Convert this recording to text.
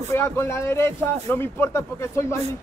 Pega con la derecha, no me importa porque soy más.